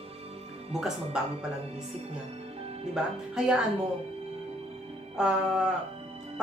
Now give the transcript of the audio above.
Bukas magbago pa lang ang isip niya. Di ba? Hayaan mo.